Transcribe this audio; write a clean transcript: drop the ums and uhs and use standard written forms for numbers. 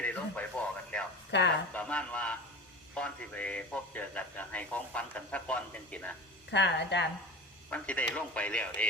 ได้ลงไปพ้อกันแล้ว ค่ะ ประมาณว่าก่อนสิไปพบเจอกันก็ให้ของขวัญกันซะก่อนจังซี่นะ ค่ะอาจารย์ มันสิได้ลงไปแล้วเด้